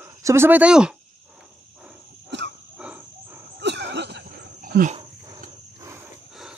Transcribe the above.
Sabay-sabay tayo. Ano?